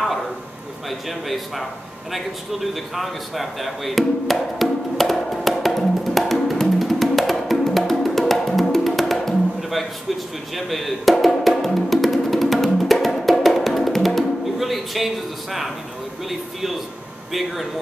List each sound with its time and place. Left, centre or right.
0.8 s speech: centre
2.1 s a sound: centre
10.5 s music: centre
17.3 s speech: centre